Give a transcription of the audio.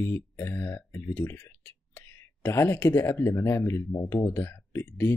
في الفيديو اللي فات. تعالى كده قبل ما نعمل الموضوع ده بايدينا.